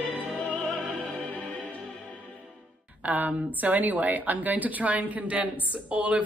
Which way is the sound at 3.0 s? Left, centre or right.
Right.